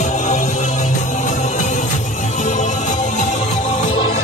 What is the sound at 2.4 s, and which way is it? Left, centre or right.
Music, left.